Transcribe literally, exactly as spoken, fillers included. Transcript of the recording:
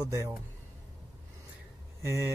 Del. É,